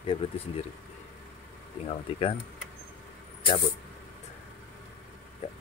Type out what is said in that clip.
Dia berhenti sendiri. Tinggal matikan, cabut. Ya.